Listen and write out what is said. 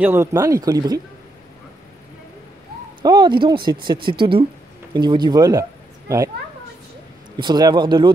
Dans notre main, les colibris. Oh, dis donc, c'est tout doux au niveau du vol. Ouais. Il faudrait avoir de l'eau.